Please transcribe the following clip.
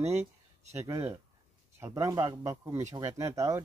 Ni cycle salbrang ba·gipako mesokatna da·o.